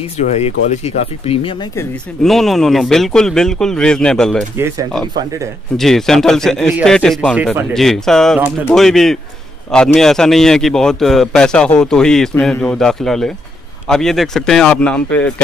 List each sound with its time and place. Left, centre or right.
0.4 s speech: left
2.2 s a man's voice: centre
4.6 s speech: centre
5.8 s a man's voice: centre